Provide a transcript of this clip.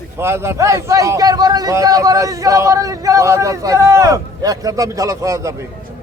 6400, 6400, একটা দামি খেলা 6000।